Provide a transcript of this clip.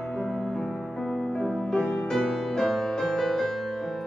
(no speech)